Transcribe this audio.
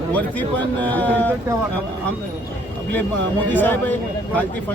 वरती पण आपले मोदी साहेब आहे, खालती.